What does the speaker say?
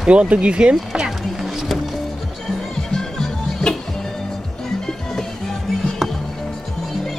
You want to give him? Yeah.